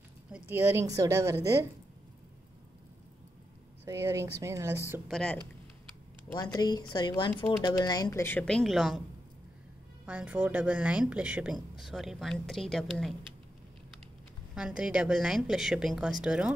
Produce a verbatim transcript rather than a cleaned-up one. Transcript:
With இயரிங்ஸோட வருது. So இயரிங்ஸுமே நல்லா சூப்பராக இருக்குது. One three sorry one four double nine plus shipping long. One four double nine plus shipping, sorry, one three double nine, one three double nine plus shipping cost வரும்.